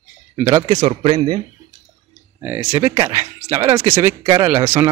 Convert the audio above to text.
En verdad que sorprende. Se ve cara, la verdad es que se ve cara la zona.